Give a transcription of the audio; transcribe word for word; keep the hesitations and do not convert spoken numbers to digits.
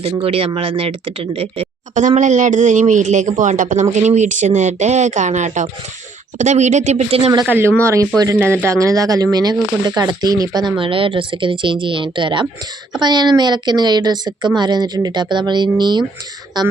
അതും കൂടി നമ്മളൊന്ന് എടുത്തിട്ടുണ്ട്. അപ്പോൾ നമ്മളെല്ലാം എടുത്ത് ഇനി വീട്ടിലേക്ക് പോകണ്ട. അപ്പോൾ നമുക്കിനി വീട്ടിൽ ചെന്നിട്ട് കാണാം കേട്ടോ. അപ്പോൾ ദാ വീടെത്തിയപ്പോഴത്തേനും നമ്മുടെ കല്ലുമ്മ ഉറങ്ങിപ്പോയിട്ടുണ്ടായിരുന്നു കേട്ടോ. അങ്ങനെ ഇതാ കല്ലുമ്മേനെയൊക്കെ കൊണ്ട് കടത്തി. ഇനിയിപ്പോൾ നമ്മൾ ഡ്രസ്സൊക്കെ ഒന്ന് ചേഞ്ച് ചെയ്യാനായിട്ട് വരാം. അപ്പോൾ ഞാൻ മേലൊക്കെ ഒന്ന് കഴി ഡ്രസ്സൊക്കെ മാറി വന്നിട്ടുണ്ട് കേട്ടോ. അപ്പോൾ നമ്മൾ ഇനിയും.